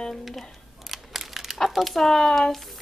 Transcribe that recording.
And applesauce.